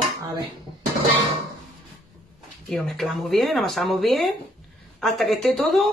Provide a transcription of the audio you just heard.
A ver. Y lo mezclamos bien, amasamos bien, hasta que esté todo.